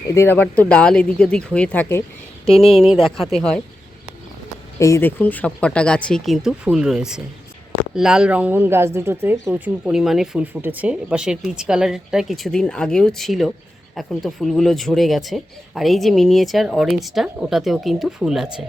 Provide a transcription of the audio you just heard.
এদের আবার তো ডাল এদিক ওদিক হয়ে থাকে, টেনে এনে দেখাতে হয়। এই দেখুন সব কটা গাছেই কিন্তু ফুল রয়েছে। লাল রঙ্গন গাছ দুটোতে প্রচুর পরিমাণে ফুল ফুটেছে। এপাশের পিচ কালারেরটা কিছুদিন আগেও ছিল, এখন তো ফুলগুলো ঝরে গেছে। আর এই যে মিনিয়েচার অরেঞ্জটা, ওটাতেও কিন্তু ফুল আছে।